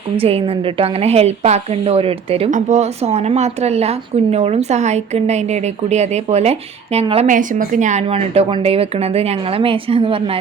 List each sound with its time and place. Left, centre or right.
0.2 s a woman's voice: right